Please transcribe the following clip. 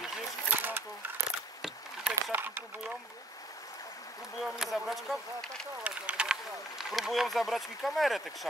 Widzisz, kurwa, to i te krzaki próbują mi zabrać kamerę. Próbują zabrać mi kamerę te krzaki.